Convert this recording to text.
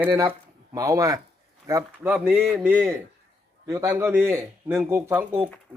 ไม่ได้นับเหมามาครับรอบนี้มี ริวตันก็มี1กุก2กุก